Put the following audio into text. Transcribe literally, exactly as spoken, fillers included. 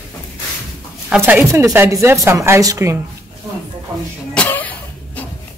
After eating this, I deserve some ice cream.